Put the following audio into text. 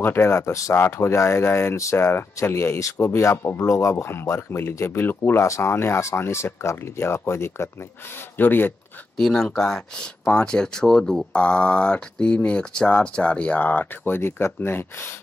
घटेगा तो 60 हो जाएगा आंसर। चलिए इसको भी आप अब लोग अब होमवर्क में लीजिए, बिल्कुल आसान है, आसानी से कर लीजिएगा, कोई दिक्कत नहीं। जोड़िए, 3 अंक का है, 5 1 6 2 8, 3 1 4 4 8, कोई दिक्कत नहीं।